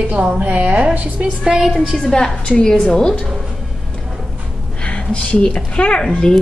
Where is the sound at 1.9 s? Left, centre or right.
Centre.